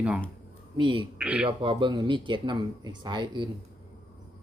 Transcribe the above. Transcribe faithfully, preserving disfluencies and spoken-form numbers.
น้อง มีอีกที่ว่าพอเบิ่งมีเจ็ดนำอีกสายอื่น